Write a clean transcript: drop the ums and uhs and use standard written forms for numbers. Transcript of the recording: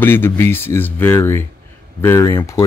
Believe the beast is very, very important.